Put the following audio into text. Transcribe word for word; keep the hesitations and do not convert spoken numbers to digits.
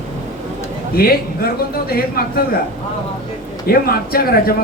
हे घर कोणतं होतं? हेच मागचं का? हे मागच्या घराच्या.